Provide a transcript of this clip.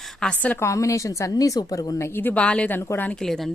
అస్సలు కాంబినేషన్స్ అన్నీ సూపర్గా ఉన్నాయి. ఇది బాగాలేదు అనుకోవడానికి లేదండి.